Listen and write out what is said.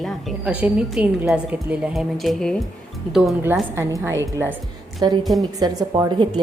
आहे. असे मी 3 ग्लास घेतलेले आहे, म्हणजे हे 2 ग्लास आणि हा 1 ग्लास. तर इथे मिक्सरचं पॉट घेतले.